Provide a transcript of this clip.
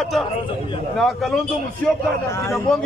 Na Kalonzo Musyoka na kina Mwangi.